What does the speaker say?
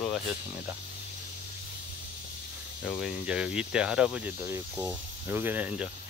돌아가셨습니다. 여기 이제 윗대 할아버지도 있고, 여기는 이제.